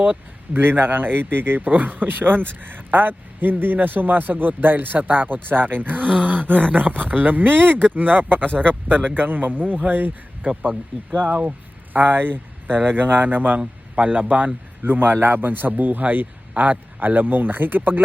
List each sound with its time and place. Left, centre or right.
0.5 s a man's voice: right
6.0 s a man's voice: right
7.9 s a man's voice: right
8.4 s speech: left
8.9 s a man's voice: right
11.9 s speech: right
13.9 s speech: right
14.8 s a man's voice: right